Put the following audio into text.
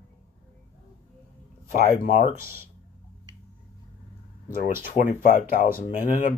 5 marks. There was 25,000 men in the